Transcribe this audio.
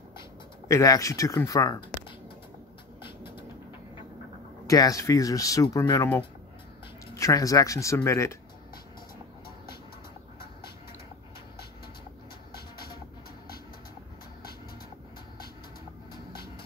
It asks you to confirm. Gas fees are super minimal. Transaction submitted.